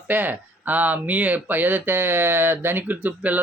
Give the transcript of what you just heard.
తప్పే. మీ ఏదైతే ధనికుల పిల్లలు.